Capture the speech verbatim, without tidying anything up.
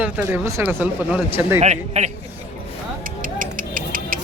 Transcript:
ಎಬ್ಬಿಸೋಣ ಸ್ವಲ್ಪ, ನೋಡೋಣ, ಚಂದ ಐತಿ. ಹೇಳಿ.